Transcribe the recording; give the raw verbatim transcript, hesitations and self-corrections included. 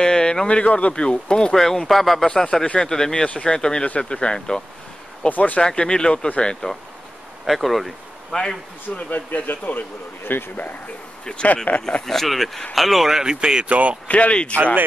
Eh, non mi ricordo più, comunque è un pub abbastanza recente del milleseicento millesettecento o forse anche milleottocento. Eccolo lì. Ma è un piccione viaggiatore quello lì. Eh? Sì, sì, beh. Piccione, piccione. Allora, ripeto, che aleggia.